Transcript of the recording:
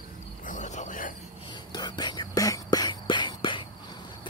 Remember it's over here. Do a bang, bang, bang, bang, bang.